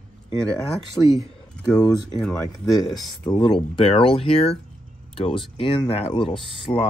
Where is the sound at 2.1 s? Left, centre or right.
Centre.